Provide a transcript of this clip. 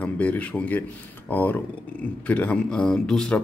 हम बेरिश होंगे और फिर हम दूसरा।